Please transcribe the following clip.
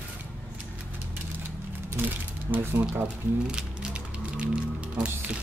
Mais uma capinha. Acho isso aqui.